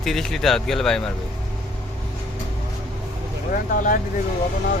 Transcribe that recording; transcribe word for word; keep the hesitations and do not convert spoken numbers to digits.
তিরিশ লিটার গেলে বাড়ি মারবে। লাইট দিয়ে দেবে অত না।